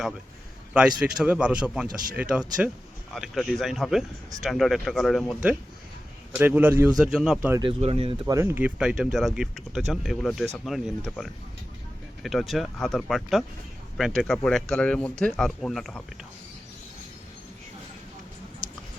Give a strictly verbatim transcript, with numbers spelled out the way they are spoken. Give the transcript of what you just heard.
হবে। Price fixed হবে বারোশো পঞ্চাশ। এটা হচ্ছে আরেকটা ডিজাইন হবে স্ট্যান্ডার্ড একটা কালারের মধ্যে। রেগুলার ইউজের জন্য আপনারা ড্রেসগুলো নিয়ে নিতে পারেন। গিফট আইটেম যারা গিফট করতে চান, এগুলো ড্রেস আপনারা নিয়ে নিতে পারেন। এটা হচ্ছে হাতার পার্টটা, প্যান্টের কাপড় এক কালারের মধ্যে, আর ওড়নাটা হবে এটা।